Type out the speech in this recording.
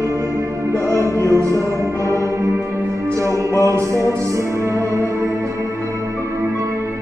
Đã nhiều gian nan trong bao xót xa.